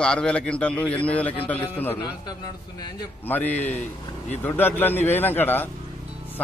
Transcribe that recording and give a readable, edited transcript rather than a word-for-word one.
6,000 quintal 8,000 quintal ఇస్తున్నారు. మరి ఈ దొడ్డు అడ్లన్నీ వేయినాక.